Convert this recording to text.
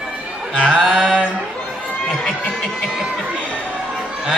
Ah.